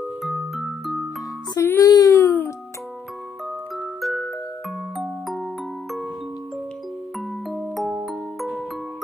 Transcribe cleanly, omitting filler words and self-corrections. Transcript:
Smooth.